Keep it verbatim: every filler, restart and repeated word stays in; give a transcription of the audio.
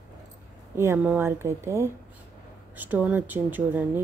ఈ అమ్మవారికి అయితే స్టోన్ వచ్చింది చూడండి.